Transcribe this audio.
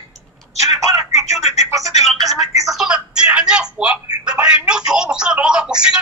Je n'ai pas la culture de dépasser des langages, mais que ça soit la dernière fois na baye nyonso oyo mosala bango kaka kofinga.